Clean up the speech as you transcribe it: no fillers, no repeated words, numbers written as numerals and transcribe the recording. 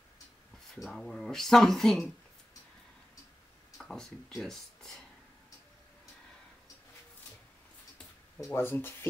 Flower or something, because it just wasn't